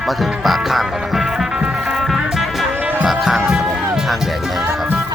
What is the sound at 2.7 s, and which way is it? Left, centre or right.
Music, right.